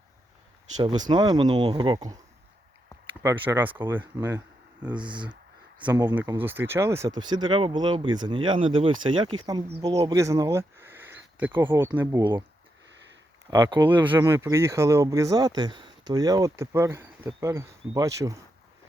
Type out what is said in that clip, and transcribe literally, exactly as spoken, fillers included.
Ще весною минулого року, перший раз, коли ми з замовником зустрічалися, то всі дерева були обрізані. Я не дивився, як їх там було обрізано, але такого от не було. А коли вже ми приїхали обрізати, то я от тепер, тепер бачу.